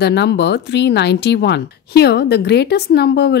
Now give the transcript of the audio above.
The number 391. Here the greatest number will